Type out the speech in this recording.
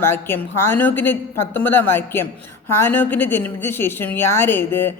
വാക്യം. ഹാനോക്കിനെ 19-ാം വാക്യം. ഹാനോക്കിനെ ജനിപ്പിച്ച ശേഷം യാരേദ്.